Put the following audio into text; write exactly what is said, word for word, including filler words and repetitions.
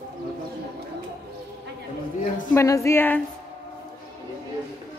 Buenos días. Buenos días.